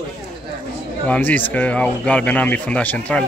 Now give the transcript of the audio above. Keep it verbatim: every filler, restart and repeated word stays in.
V-am zis că au galben ambii fundași centrali.